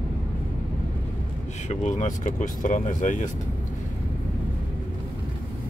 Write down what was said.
Еще бы узнать, с какой стороны заезд.